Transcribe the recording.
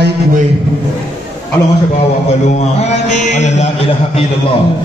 Igwe, ọlọ́run ṣe bá wà pẹ̀lú wọn. Àmín. La ilaha illallah.